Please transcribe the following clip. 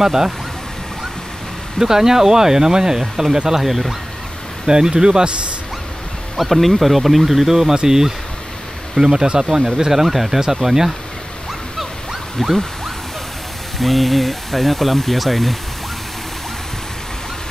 Mata. Itu kayaknya owa ya namanya ya, kalau nggak salah ya lur. Nah ini dulu pas opening, baru opening dulu itu masih belum ada satuannya, tapi sekarang udah ada satuannya gitu. Ini kayaknya kolam biasa ini.